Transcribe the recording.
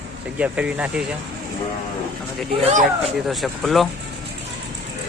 જગ્યા ફેરવી નાખી છે. આમાંથી ગેટ કરી દીધો છે ખુલ્લો.